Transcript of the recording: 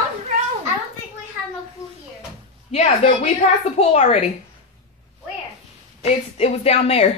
I don't think we have no pool here. Yeah, we passed the pool already. Where? It was down there.